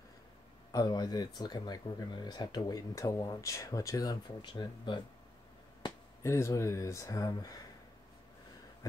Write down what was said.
Otherwise, it's looking like we're gonna just have to wait until launch, which is unfortunate, but it is what it is. I